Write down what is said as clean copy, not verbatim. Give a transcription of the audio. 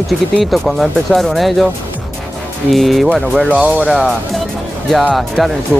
Chiquititos cuando empezaron ellos y bueno, verlo ahora ya estar en su